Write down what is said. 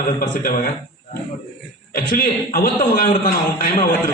ಪರಿಸ್ಥಿತಿ ಅವಾಗ. ಆಕ್ಚುಲಿ ಅವತ್ತ ಹೋಗಂಗಿರ್ತಾನ ಅವ್ನ ಟೈಮ್ ಅವತ್ತು.